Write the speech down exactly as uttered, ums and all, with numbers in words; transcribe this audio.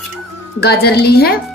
गाजर ली है।